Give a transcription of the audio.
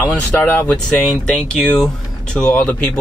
I want to start off with saying thank you to all the people.